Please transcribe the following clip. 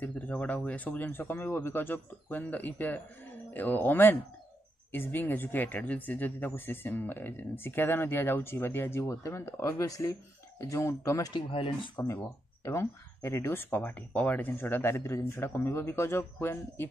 ଭିତରେ ଝଗଡ଼ା ହୁଏ, ଏସବୁ ଜିନିଷ କମିବ because of when the if a woman is being educated. ଯଦି ତାକୁ ଶିକ୍ଷାଦାନ ଦିଆଯାଉଛି ବା ଦିଆଯିବ, ତେବେ ଅବଭିୟସଲି ଯେଉଁ ଡୋମେଷ୍ଟିକ୍ ଭାଇଲେନ୍ସ କମିବ ଏବଂ ରିଡ୍ୟୁସ୍ ପଭାର୍ଟି। ପଭାର୍ଟି ଜିନିଷଟା, ଦାରିଦ୍ର୍ୟ ଜିନିଷଟା କମିବ because of when if.